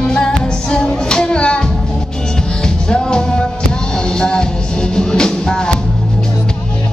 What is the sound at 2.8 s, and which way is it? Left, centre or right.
Music, centre.